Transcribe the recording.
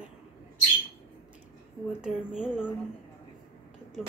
Watermelon. Tatlong.